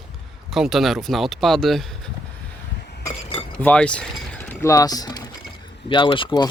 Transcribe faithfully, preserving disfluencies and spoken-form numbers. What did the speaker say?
Kontenerów na odpady. Weiss Glass, białe szkło.